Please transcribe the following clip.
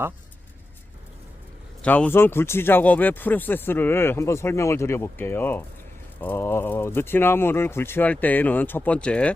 자, 우선 굴취 작업의 프로세스를 한번 설명을 드려 볼게요. 느티나무를 굴취할 때에는 첫 번째,